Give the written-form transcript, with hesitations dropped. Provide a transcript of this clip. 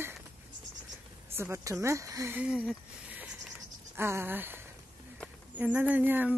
Zobaczymy. A ja nadal nie mam